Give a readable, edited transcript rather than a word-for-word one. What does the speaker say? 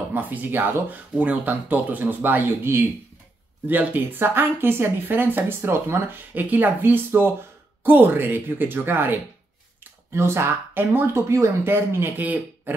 Ma fisicato, 1,88 se non sbaglio di altezza, anche se a differenza di Strootman, e chi l'ha visto correre più che giocare lo sa, è molto più, è un termine che